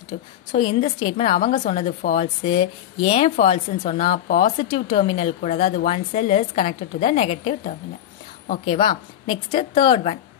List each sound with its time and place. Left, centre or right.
0.1 s a woman's voice: left
2.4 s a woman's voice: centre
4.6 s a woman's voice: centre
9.3 s a woman's voice: centre